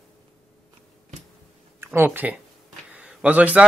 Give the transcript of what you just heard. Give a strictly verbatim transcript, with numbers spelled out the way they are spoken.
Okay. Was soll ich sagen?